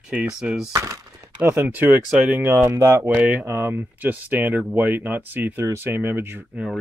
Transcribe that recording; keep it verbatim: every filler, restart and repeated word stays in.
Cases. Nothing too exciting um, that way. Um, just standard white, not see-through, same image, you know,